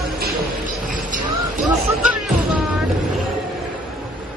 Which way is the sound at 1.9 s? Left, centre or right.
Centre.